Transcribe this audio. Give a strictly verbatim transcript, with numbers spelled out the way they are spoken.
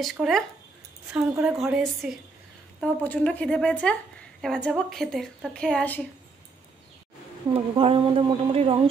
শেষ করে স্নান করে ঘরে এসেছি, তো প্রচণ্ড খিদে পেয়েছে, এবার যাবো খেতে, তো খেয়ে আসি। ঘরের মধ্যে মোটামুটি রং।